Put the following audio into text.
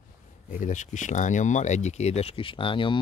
Édes kislányommal, egyik édes kislányommal.